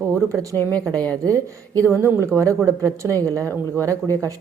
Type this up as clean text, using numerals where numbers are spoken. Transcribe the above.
ஒரு பிரச்சனையுமே கிடையாது. இது வந்து உங்களுக்கு வரக்கூடிய பிரச்சனைகளை, உங்களுக்கு வரக்கூடிய கஷ்ட.